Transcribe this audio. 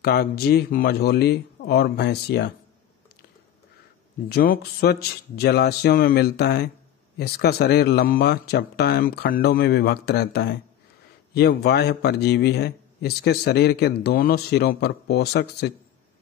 कागजी, मझोली और भैंसिया। जोंक स्वच्छ जलाशयों में मिलता है। इसका शरीर लंबा, चपटा एवं खंडों में विभक्त रहता है। यह बाह्य परजीवी है। इसके शरीर के दोनों सिरों पर पोषक से।